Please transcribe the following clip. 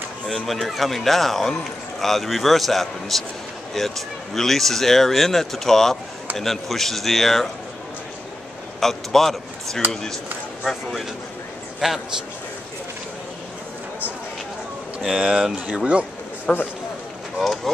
And then when you're coming down, the reverse happens. It releases air in at the top and then pushes the air out the bottom through these perforated panels. And here we go. Perfect. All go.